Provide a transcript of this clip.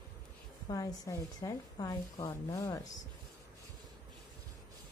5 sides and 5 corners.